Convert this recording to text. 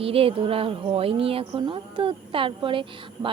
রে তোরা হয়নি এখনও। তো তারপরে।